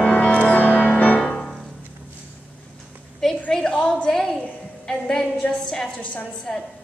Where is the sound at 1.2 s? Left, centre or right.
Centre.